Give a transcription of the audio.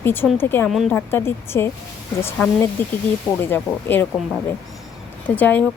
পিছন থেকে এমন ধাক্কা দিচ্ছে যে সামনের দিকে গিয়ে পড়ে যাব এরকমভাবে। তো যাই হোক।